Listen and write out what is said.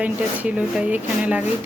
ছিল, তাই এখানে লাগাইতে।